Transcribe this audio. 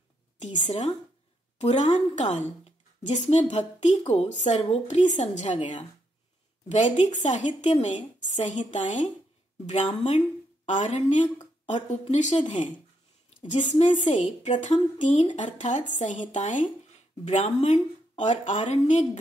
तीसरा, पुराण काल, जिसमें भक्ति को सर्वोपरि समझा गया। वैदिक साहित्य में संहिताएं, ब्राह्मण, आरण्यक और उपनिषद हैं, जिसमें से प्रथम तीन अर्थात संहिताएं, ब्राह्मण और आरण्यक।